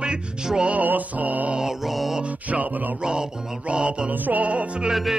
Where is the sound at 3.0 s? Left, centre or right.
Centre.